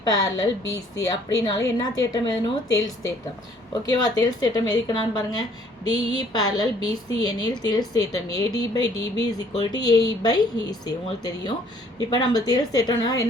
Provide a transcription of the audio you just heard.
Parallel PC அப்படின்னாலும் என்ன தேற்றம் எழுதணும்? தேல்ஸ் தேற்றம். ஓகேவா? தேல்ஸ் தேற்றம் எதுக்குனான்னு பாருங்கள். DE parallel PC எனில் தேல்ஸ் தேற்றம் AD by DB is equal to AE by EC உங்களுக்கு தெரியும். இப்போ நம்ம தேல்ஸ் தேற்றம்னா என்ன?